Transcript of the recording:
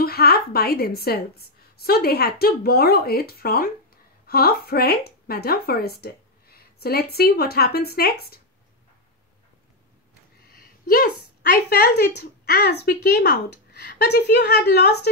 Have by themselves. So they had to borrow it from her friend Madame Forestier. So let's see what happens next. Yes, I felt it as we came out. But if you had lost